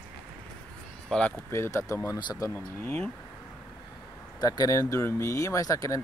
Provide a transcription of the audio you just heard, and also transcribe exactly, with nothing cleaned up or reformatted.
Falar que o Pedro tá tomando seu danoninho. Tá querendo dormir, mas tá querendo.